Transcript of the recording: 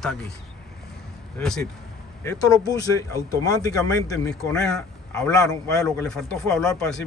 Está aquí. Es decir, esto lo puse automáticamente, mis conejas hablaron. Vaya, lo que le faltó fue hablar para decir,